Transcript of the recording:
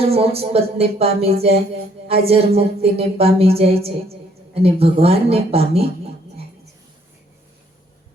મોક્ષ પદને પામી જાય, હાજર મુક્તિને પામી જાય છે અને ભગવાનને પામી જાય છે.